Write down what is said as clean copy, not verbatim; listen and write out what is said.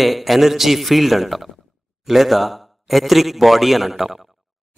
Energy field అంటాం, లేదా etheric body అని అంటాం.